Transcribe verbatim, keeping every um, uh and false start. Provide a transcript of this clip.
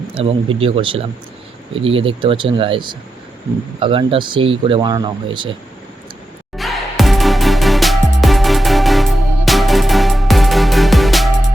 এবং ভিডিও করছিলাম। এদিকে দেখতে পাচ্ছেন গাইস, বাগানটা সেই করে বানানো হয়েছে।